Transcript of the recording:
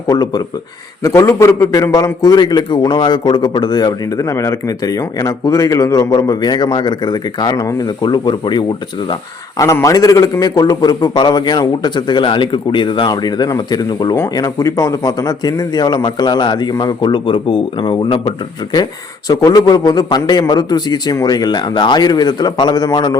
கொள்ளுப்பருப்பு. இந்த கொள்ளுப்பருப்பு பெரும்பாலும் குதிரைகளுக்கு உணவாக கொடுக்கப்படுது அப்படின்றது நம்ம எல்லாருக்குமே தெரியும். ஏன்னா குதிரைகள் வந்து ரொம்ப ரொம்ப வேகமாக இருக்கிறதுக்கு காரணமும் இந்த கொள்ளுப்பருப்புடைய ஊட்டச்சத்து தான். ஆனால் மனிதர்களுக்குமே கொள்ளுப்பருப்பு பல வகையான ஊட்டச்சத்துக்களை அளிக்கக்கூடியது தான் அப்படின்றத நம்ம தெரிந்து கொள்வோம். ஏன்னா குறிப்பாக வந்து பார்த்தோம்னா தென்னிந்தியாவில் மக்களால் அதிகமாக கொள்ளுப்பருப்பு நம்ம உண்ணப்பட்டு இருக்கு. ஸோ கொள்ளுப்பருப்பு வந்து பண்டைய மருத்துவ சிகிச்சை முறைகளில் அந்த ஆயுர்வேதத்தில் பல விதமான